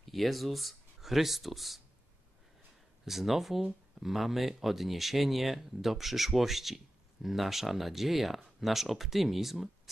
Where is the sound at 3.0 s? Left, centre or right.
Centre.